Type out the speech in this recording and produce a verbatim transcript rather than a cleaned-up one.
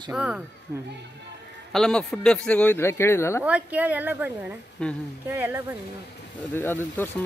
ಹ್ಞೂ. ಹ್ಞೂ. ಅಲ್ಲಮ್ಮ, ಫುಡ್ ಆಫೀಸಿಗೆ ಹೋಗಿದ್ರ ಕೇಳಿಲ್ಲಲ್ಲ? ಹೋಗಿ ಕೇಳಿ ಎಲ್ಲ ಬಂದ್ವಿ ಅಣ್ಣ. ಹ್ಞೂ ಹ್ಞೂ. ಕೇಳಿ ಎಲ್ಲ ಬಂದ್ವಿ ನೋಡಿ. ಅದು ಅದು ತೋರ್ಸಮ್ಮ.